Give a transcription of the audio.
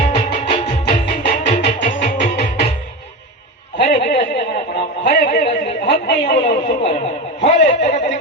અરે પિતાશ્રી, અમારા પ્રણામ. અરે પિતાશ્રી, અમને અહીંયા બોલાવો, શું કારણ? અરે જગતસિંહ.